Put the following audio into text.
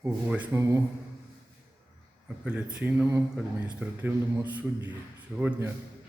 У восьмому апеляційному адміністративному суді. Сьогодні.